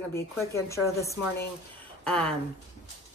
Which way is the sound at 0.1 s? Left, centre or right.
Centre.